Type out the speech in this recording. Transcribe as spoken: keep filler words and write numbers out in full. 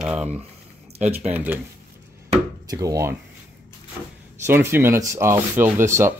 um, edge banding to go on. So in a few minutes, I'll fill this up.